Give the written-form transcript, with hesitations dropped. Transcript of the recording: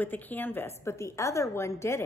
With the canvas, but the other one didn't.